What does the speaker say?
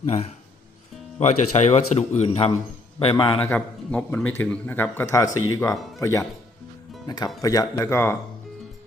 นะ ว่าจะใช้วัสดุอื่นทำไปมานะครับ งบมันไม่ถึงนะครับ ก็ทาสีดีกว่าประหยัด นะครับ ประหยัดแล้วก็